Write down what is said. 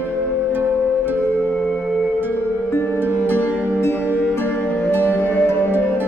(no speech)